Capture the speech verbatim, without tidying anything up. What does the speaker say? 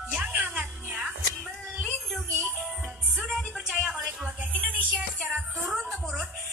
Yang hangatnya melindungi dan sudah dipercaya oleh keluarga Indonesia secara turun-temurun.